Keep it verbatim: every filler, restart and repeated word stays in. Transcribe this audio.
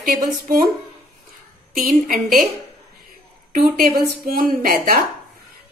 Table spoon, तीन अंडे, to table spoon maida.